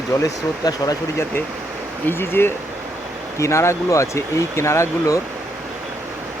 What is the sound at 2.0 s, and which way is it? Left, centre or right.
Speech, left.